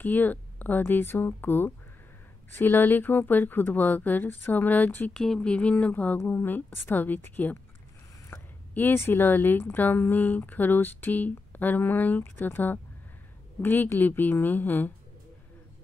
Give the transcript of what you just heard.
आदेशों को शिलालेखों पर खुदवाकर साम्राज्य के विभिन्न भागों में स्थापित किया। ये शिलालेख ब्राह्मी, खरोष्ठी, अरमाइक तथा ग्रीक लिपि में हैं।